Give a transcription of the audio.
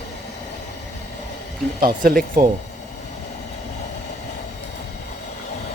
ต่อเส้นเล็กโฟ